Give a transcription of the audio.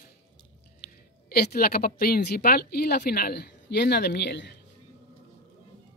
Esta es la capa principal y la final, llena de miel.